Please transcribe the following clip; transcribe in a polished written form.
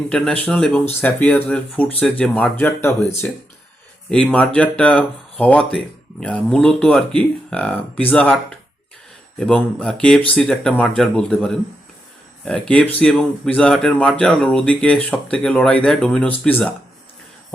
International এবং স্যাফিয়ারের ফুডসের যে মার্জারটা হয়েছে, এই মার্জারটা হওয়াতে মূলত আর কি পিৎজা হাট এবং কেএফসির একটা মার্জার বলতে পারেন। কেএফসি এবং পিৎজা হাটের মার্জার, আর ওদিকে সব থেকে লড়াই দেয় ডোমিনোস পিৎজা।